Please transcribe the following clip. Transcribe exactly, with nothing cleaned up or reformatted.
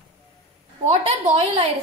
Water boil ஆயிருச்சு.